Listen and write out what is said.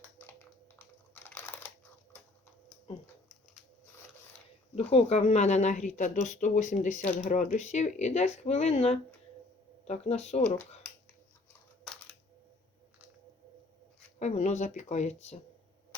Духовка в мене нагріта до 180 градусів і десь хвилин на 40. Хай воно запікається.